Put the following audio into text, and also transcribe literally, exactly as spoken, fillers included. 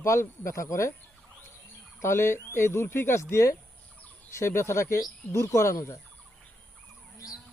কপাল ব্যথা করে, তাহলে এই দুলফি গাছ দিয়ে সেই ব্যথাটাকে দূর করানো যায়।